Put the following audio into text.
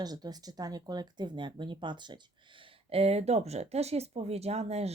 Że to jest czytanie kolektywne, jakby nie patrzeć. Dobrze, też jest powiedziane,